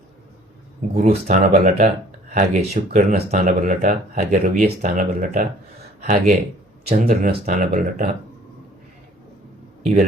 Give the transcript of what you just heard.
ಗುರು ಸ್ಥಾನ ಬಲ್ಲಟ, ಹಾಗೆ ಶುಕ್ರನ ಸ್ಥಾನ ಬಲ್ಲಟ, ಹಾಗೆ ರವಿಯ ಸ್ಥಾನ ಬಲ್ಲಟ, ಹಾಗೆ ಚಂದ್ರನ ಸ್ಥಾನ ಬಲ್ಲಟ ಇವೆಲ್ಲ.